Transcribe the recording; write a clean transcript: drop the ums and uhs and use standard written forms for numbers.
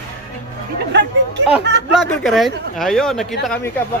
Ah, vlogger ka rin? Ayun, nakita kami kapwa.